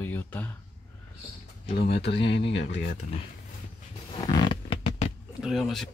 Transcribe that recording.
Toyota. Kilometernya ini nggak kelihatan ya. Interior masih.